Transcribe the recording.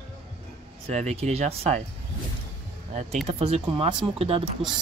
Você vai ver que ele já sai. Tenta fazer com o máximo cuidado possível.